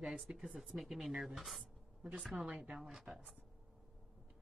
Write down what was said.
Guys, because it's making me nervous. We're just going to lay it down like this.